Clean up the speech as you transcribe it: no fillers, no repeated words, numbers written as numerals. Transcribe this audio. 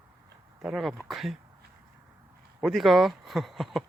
따라가 볼까요? 어디가?